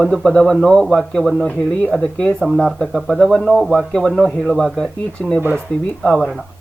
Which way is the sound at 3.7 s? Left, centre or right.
Centre.